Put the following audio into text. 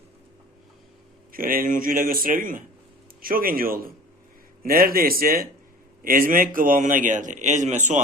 Şöyle elim ucuyla gösterebileyim mi? Çok ince oldu. Neredeyse ezme kıvamına geldi. Ezme soğan.